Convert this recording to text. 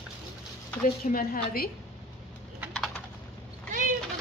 خذيت كمان هذه.